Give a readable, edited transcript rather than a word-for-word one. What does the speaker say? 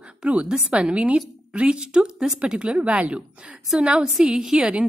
Prove this one, we need reach to this particular value. So now see here in